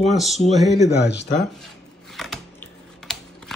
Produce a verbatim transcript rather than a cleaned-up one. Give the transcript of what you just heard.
Com a sua realidade, tá?